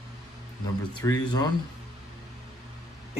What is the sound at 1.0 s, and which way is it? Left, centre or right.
Speech, centre.